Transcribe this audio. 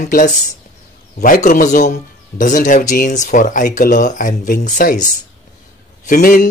Plus Y chromosome doesn't have genes for eye color and wing size. Female